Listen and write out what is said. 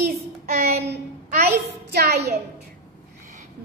Is an ice giant.